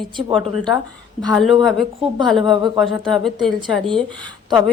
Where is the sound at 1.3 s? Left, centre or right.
Centre.